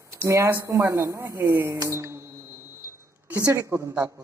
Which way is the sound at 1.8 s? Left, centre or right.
Right.